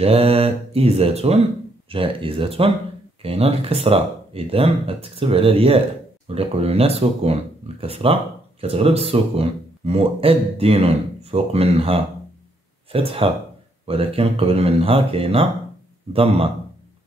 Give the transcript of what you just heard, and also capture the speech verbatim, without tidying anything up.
جائزة، جائزة كاينة الكسرة، إذا تكتب على الياء واللي قبل منها سكون، الكسرة كتغلب السكون. مؤذن فوق منها فتحة ولكن قبل منها كاينة ضمة.